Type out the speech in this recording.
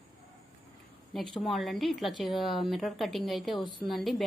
Next model అండి. ఇట్లా mirror cutting అయితే వస్తుందండి.